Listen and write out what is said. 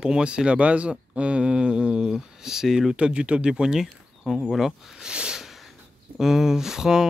Pour moi, c'est la base. C'est le top du top des poignées. Hein, voilà. Frein.